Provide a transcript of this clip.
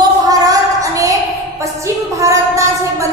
ભારત અને પશ્ચિમ ભારતના જે